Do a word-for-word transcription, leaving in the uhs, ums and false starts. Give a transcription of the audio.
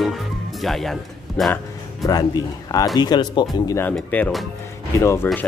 Giant na branding. Uh, decals po yung ginamit pero kinover siya.